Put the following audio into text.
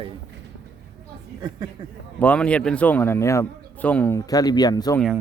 บ่ มันเฮ็ดเป็นทรงอันนั้นนี่ครับ ทรงคาริบเบียน ทรงหยัง